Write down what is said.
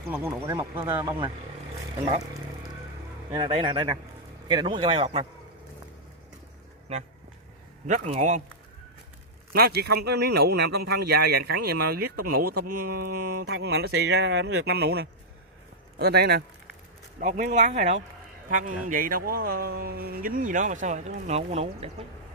Nhưng mà con nụ có thể mọc bông nè, anh bảo. Đây nè, đây nè, đây nè. Cây này đúng là cây mai bọc nè. Nè. Rất là ngộ không? Nó chỉ không có miếng nụ nằm trong thân già vàng khẳng vậy mà viết trong nụ trong thân mà nó xì ra nó được 5 nụ nè. Ở đây nè. Đâu có miếng lá hay đâu. Thân vậy đâu có dính gì đó mà sao lại có nụ nụ đẹp quá.